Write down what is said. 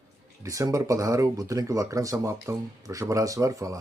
December 16 బుధునికి వక్రం సమాప్తం. వృషభ రాశి వారి ఫలాలు.